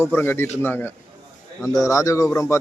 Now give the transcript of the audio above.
கோபுரம் கட்டிட்டு இருந்தாங்க. அந்த ராஜகோபுரம்.